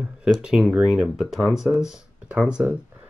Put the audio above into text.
15 green of Betances.